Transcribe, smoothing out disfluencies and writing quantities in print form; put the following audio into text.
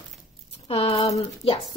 Yes,